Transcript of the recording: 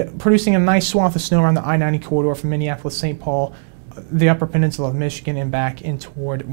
Producing a nice swath of snow around the I-90 corridor from Minneapolis, St. Paul, the Upper Peninsula of Michigan, and back in toward